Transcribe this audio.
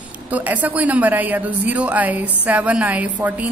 तो ऐसा कोई नंबर आए, या तो 0 आए, 7 आए, 14।